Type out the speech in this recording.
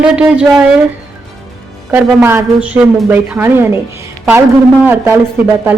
Alert જાહેર કરવામાં આવ્યું છે. મુંબઈ, થાણે અને પાલઘરમાં 48થી 42.